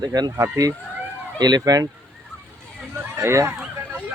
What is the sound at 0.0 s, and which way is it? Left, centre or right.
Speech, right.